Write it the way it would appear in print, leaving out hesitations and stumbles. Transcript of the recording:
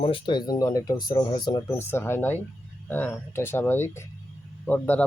মানুষ তো, এই জন্য অনেকটা উচ্চারণ হয়েছে, অনেকটা উচ্চারণ হয় নাই। হ্যাঁ, এটা স্বাভাবিক। ওর দ্বারা।